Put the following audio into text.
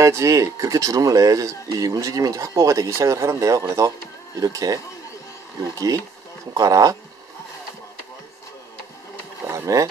그렇게 주름을 내야지 이 움직임이 이제 확보가 되기 시작을 하는데요. 그래서 이렇게 여기 손가락, 그 다음에.